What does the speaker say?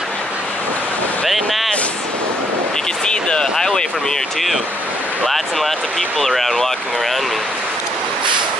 Very nice. You can see the highway from here too. Lots and lots of people around walking around me.